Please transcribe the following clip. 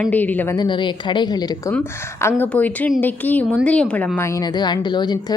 ஆண்டேடியில் வந்து நிறைய கடைகள் இருக்கும். அங்கே போயிட்டு இன்றைக்கி முந்திரியம்பழம் வாங்கினது. அண்டு லோஜன்.